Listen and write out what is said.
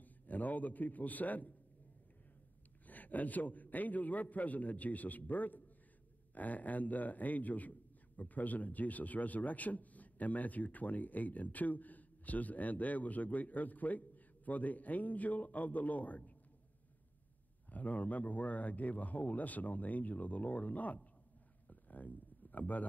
And all the people said. And so angels were present at Jesus' birth, and angels were present at Jesus' resurrection. In Matthew 28:2, it says, and there was a great earthquake, for the angel of the Lord. I don't remember where I gave a whole lesson on the angel of the Lord or not, but